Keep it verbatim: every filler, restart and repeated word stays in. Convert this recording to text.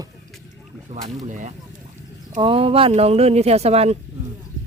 อยู่สวรรค์บุแหละ อ๋อบ้านหนองเดินอยู่แถวสวรรค์ อืม.